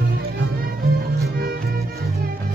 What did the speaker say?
(no speech)